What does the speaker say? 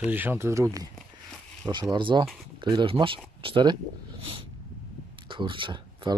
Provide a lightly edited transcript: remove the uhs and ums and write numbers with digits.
62. Proszę bardzo. To ile już masz? 4? Kurczę.